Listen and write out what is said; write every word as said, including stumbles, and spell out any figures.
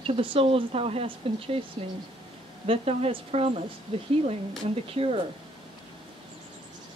To the souls thou hast been chastening, that thou hast promised the healing and the cure.